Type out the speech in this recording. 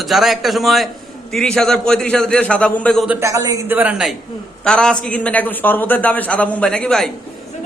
যারা একটা সময় 30,000 35,000 টাকা সাদা মুম্বাই কবুতর টাকা লেগে কিনতে পারেন নাই, তারা আজকে কিনবেন একদম শরবতের দামে সাদা মুম্বাই, নাকি ভাই?